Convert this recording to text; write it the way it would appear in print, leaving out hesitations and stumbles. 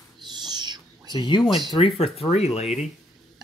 Sweet. So you went 3 for 3, lady.